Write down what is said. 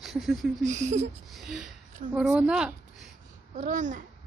Ворона. Ворона.